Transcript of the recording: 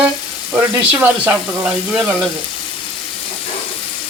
ஒரு டிஷ்ஷு மாதிரி சாப்பிட்டுக்கலாம், இதுவே நல்லது.